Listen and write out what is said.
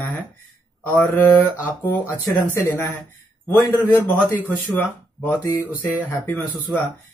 है और आपको अच्छे ढंग से लेना है। वो इंटरव्यूअर बहुत ही खुश हुआ, बहुत ही उसे हैप्पी महसूस हुआ।